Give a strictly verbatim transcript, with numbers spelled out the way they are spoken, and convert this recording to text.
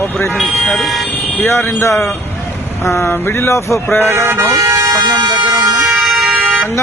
Cooperation ఇచ్చినారు. We are in the middle of Prayaga now. సంగం దగ్గర ఉన్నాం. సంగం.